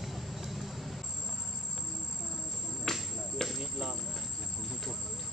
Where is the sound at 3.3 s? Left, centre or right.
Centre.